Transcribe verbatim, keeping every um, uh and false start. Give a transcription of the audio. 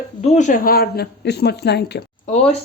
Дуже гарне і смачненьке. Ось.